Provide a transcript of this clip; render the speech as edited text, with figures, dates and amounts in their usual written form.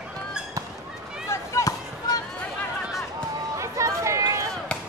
Nice up there.